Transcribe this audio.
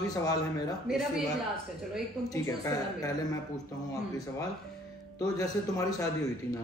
सवाल है मेरा। मेरा भी एक लास्ट है, चलो एक तुम ठीक है, पहले मैं पूछता हूँ आखिरी सवाल। तो जैसे तुम्हारी शादी हुई थी ना।